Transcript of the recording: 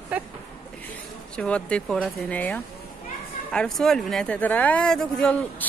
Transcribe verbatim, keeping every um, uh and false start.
شوفوا الديكورات هنايا، عرفتوا البنات هاد راه دوك ديال.